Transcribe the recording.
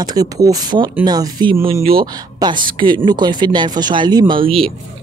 Antre pwofon nan vi moun yo paske nou konnen Fednaelle François li marye.